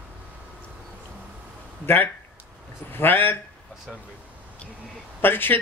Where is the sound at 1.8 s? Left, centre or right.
Left.